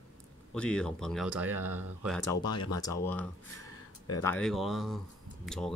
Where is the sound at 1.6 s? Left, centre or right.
Right.